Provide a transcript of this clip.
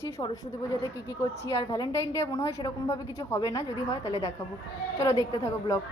সরস্বতী পূজাতে কী কী করছি, আর Valentine day মনে হয় সেরকমভাবে কিছু হবে না, যদি হয় তাহলে দেখাবো। চলো দেখতে থাকো ব্লগ।